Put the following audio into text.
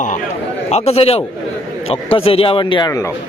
ഒക്കെ ശരിയാവും, ഒക്കെ ശരിയാവേണ്ടിയാണല്ലോ.